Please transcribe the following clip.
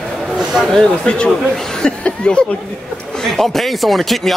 Hey, I'm paying someone to keep me